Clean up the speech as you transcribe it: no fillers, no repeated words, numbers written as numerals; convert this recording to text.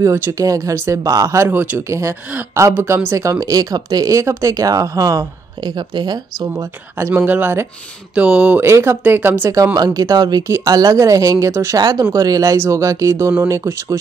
हो चुके हैं, घर से बाहर हो चुके हैं। अब कम से कम एक हफ्ते क्या, हाँ एक हफ्ते है, सोमवार, आज मंगलवार है, तो एक हफ्ते कम से कम अंकिता और विकी अलग रहेंगे तो शायद उनको रियलाइज़ होगा कि दोनों ने कुछ कुछ।